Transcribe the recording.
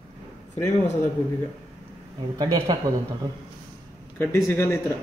ಫ್ರೇಮೇ ಹೊಸದಾಕ್ಬೇಕು ಈಗ. ಇದು ಕಡ್ಡಿ ಎಷ್ಟು ಹಾಕ್ಬೋದು ಅಂತಲ್ರಿ? ಕಡ್ಡಿ ಸಿಗಲ್ಲ ಈ ಥರ.